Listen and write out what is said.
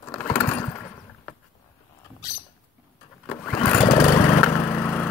(no speech)